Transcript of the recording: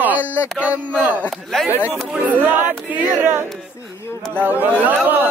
Life full.